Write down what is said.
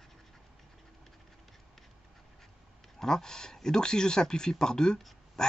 Voilà. Et donc si je simplifie par 2,